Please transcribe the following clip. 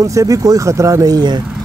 उनसे भी कोई ख़तरा नहीं है।